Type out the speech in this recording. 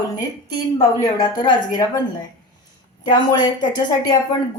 बाउलने 3 bowl एवढा तो राजगिरा बनला आहे. त्यामुळे त्याच्यासाठी आपण.